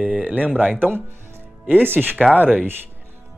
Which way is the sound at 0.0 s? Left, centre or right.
Right.